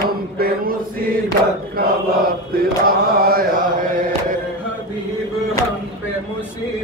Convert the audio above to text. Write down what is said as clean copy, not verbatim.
हम पे मुसीबत का वक्त आया है। हबीब हम पे मुसीबत।